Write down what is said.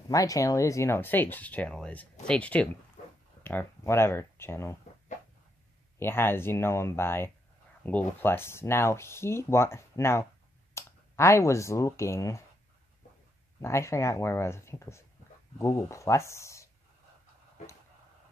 My channel is, you know what Sage's channel is. SageTube. Or whatever channel he has, you know him by Google Plus. Now, I was looking, I forgot where it was. I think it was Google Plus.